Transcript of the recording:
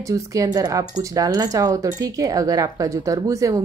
Juice के अंदर आप कुछ डालना चाहो तो ठीक है, अगर आपका जो तरबूज है वो।